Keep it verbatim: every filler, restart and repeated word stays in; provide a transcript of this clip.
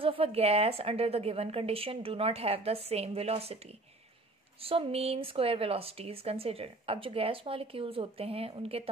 Of a gas under the given condition do not have the same velocity. So mean square velocity is considered. अब जो gas molecules होते हैं, उनके।